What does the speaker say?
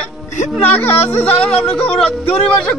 না খায় আছে জানেন আপনি খবর? গরিব।